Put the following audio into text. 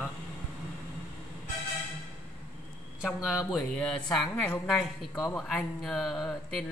Trong buổi sáng ngày hôm nay thì có một anh tên.